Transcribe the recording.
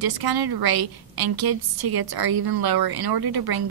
Discounted rate and kids' tickets are even lower in order to bring